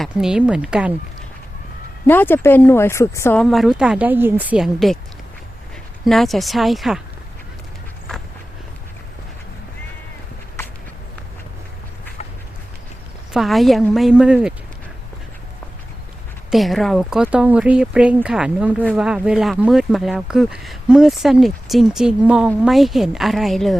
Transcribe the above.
บนี้เหมือนกัน น่าจะเป็นหน่วยฝึกซ้อมวารุตาได้ยินเสียงเด็ก น่าจะใช่ค่ะ ฟ้ายังไม่มืด แต่เราก็ต้องรีบเร่งค่ะ เนื่องด้วยว่าเวลามืดมาแล้วคือมืดสนิทจริงๆ มองไม่เห็นอะไรเลย